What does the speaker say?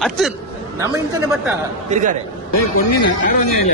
ಅತ್ತು ನಮ್ಮ ಇಂಚನೆ ಬತ್ತ ತಿರ್ಗಾರೆ.